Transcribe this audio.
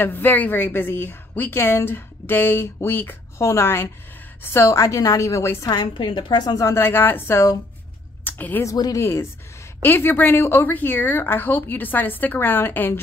A very, very busy weekend, day, week, whole nine. So I did not even waste time putting the press-ons on that I got. So it is what it is. If you're brand new over here, I hope you decide to stick around and